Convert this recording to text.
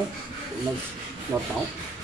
Not now.